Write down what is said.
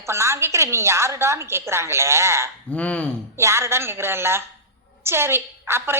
இப்ப நான் கேக்குறேன், நீ யாருடான்னு கேக்குறாங்களே, யாருடான்னு கேக்குறல்ல. சரி, அப்புறம்.